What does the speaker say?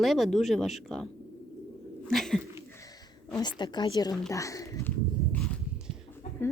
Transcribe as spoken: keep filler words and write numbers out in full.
Дуже важка. Ось така ерунда.